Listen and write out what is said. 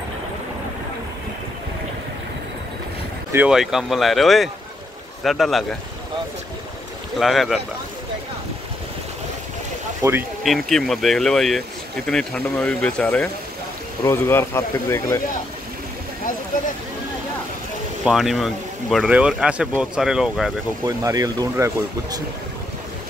यो भाई काम ला रहे ओए, जाडा लगा लगा जाडा। और इनकी हिम्मत देख ले भाई, ये इतनी ठंड में भी बेचारे रोजगार खातिर देख ले पानी में बढ़ रहे। और ऐसे बहुत सारे लोग हैं, देखो कोई नारियल ढूंढ रहा है, कोई कुछ।